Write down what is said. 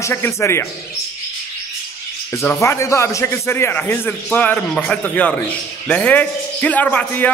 بشكل سريع. إذا رفعت إضاءة بشكل سريع رح ينزل الطائر من مرحلة غيار ريش، لهيك كل 4 أيام.